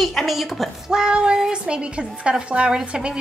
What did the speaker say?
I mean, you could put flowers, maybe because it's got a flower to tip, maybe